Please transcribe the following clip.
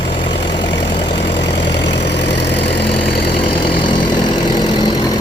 (no speech)